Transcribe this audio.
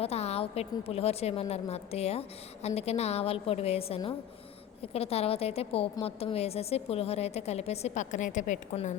తర్వాత ఆవు పెట్టిన పులిహోర చేయమన్నారు మా అత్తయ్య, అందుకని ఆవాల పొడి వేసాను. ఇక్కడ తర్వాత అయితే పోపు మొత్తం వేసేసి పులిహోర అయితే కలిపేసి పక్కనైతే పెట్టుకున్నాను.